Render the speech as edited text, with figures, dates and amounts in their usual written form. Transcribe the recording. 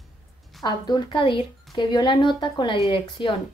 Abdul Kadir, que vio la nota con la dirección